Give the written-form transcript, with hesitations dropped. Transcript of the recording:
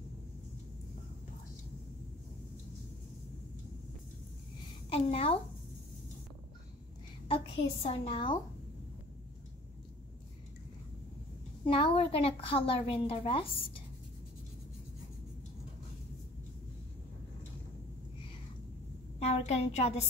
And now, okay, so now we're gonna color in the rest. Now we're gonna draw the